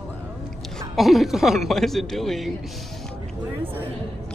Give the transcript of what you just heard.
Oh my god, what is it doing? Where is it?